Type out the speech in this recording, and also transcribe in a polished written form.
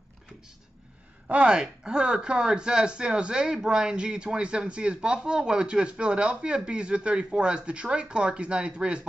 Paste. All right, her cards has San Jose, Brian G 27C is Buffalo, Web 2 has Philadelphia, Beezer 34 has Detroit, Clarkie's 93 has